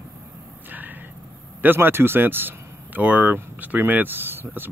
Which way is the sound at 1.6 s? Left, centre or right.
Right.